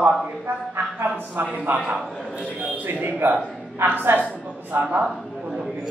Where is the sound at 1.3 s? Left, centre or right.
Right.